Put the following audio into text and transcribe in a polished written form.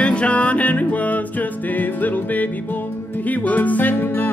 John Henry was just a little baby boy, he was sitting on